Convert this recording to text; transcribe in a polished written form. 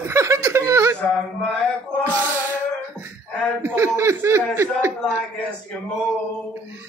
Being sung by a choir, and folks dressed up like Eskimos.